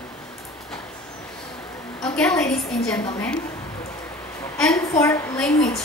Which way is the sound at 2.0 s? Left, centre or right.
Centre.